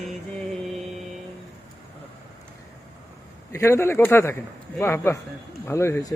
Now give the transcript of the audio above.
এখানে তাহলে কোথায় থাকেন? বাহ বাহ, ভালোই হয়েছে।